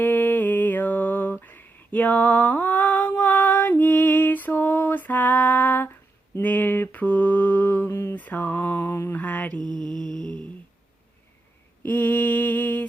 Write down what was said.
되어 영원히 솟아 늘 풍성하리. 이.